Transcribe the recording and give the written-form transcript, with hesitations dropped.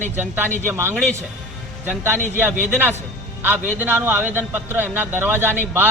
જનતાની જે માંગણી છે, જનતાની જે આ વેદના છે, આ વેદનાનું આવેદનપત્ર એમના દરવાજાની બહાર.